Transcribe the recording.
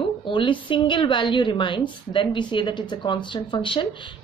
Only single value remains, then we say that it's a constant function.